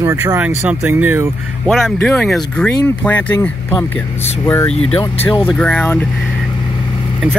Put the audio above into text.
We're trying something new. What I'm doing is green planting pumpkins, where you don't till the ground. In